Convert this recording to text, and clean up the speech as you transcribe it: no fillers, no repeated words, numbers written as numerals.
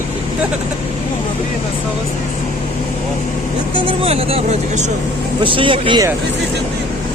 Время согласись. Это нормально, да, братик, а что? Пиши, як є. 31.